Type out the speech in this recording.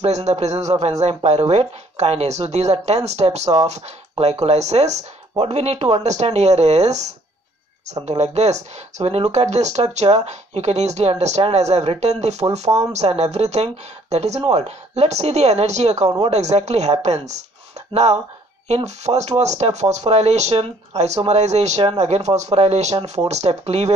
Place in the presence of enzyme pyruvate kinase. So these are 10 steps of glycolysis. What we need to understand here is something like this. So when you look at this structure, you can easily understand, as I've written the full forms and everything that is involved. Let's see the energy account, what exactly happens. Now in first was step phosphorylation, isomerization, again phosphorylation, fourth step cleavage.